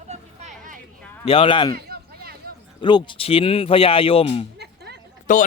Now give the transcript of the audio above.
เดี๋ยวร้าน ลูกชิ้นพญายม โต๊ะ